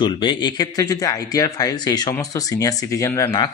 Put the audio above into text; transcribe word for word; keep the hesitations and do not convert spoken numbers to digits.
চলবে। এক্ষেত্রে যদি আইটিআর ফাইল সেই সমস্ত সিনিয়র সিটিজেনরা না।